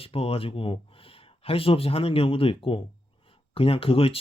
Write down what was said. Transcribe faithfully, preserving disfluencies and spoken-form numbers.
싶어가지고 할 수 없이 하는 경우도 있고 그냥 그거에.